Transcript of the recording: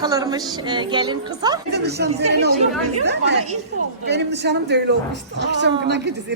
Kalırmış gelin kıza. Bir de nişan töreni olur bizde. Bana ilk oldu. Benim nişanım da öyle olmuştu. Akşam kına gecesi.